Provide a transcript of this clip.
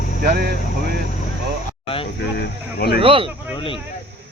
ત્યારે હવે Okay, rolling. Roll. Rolling.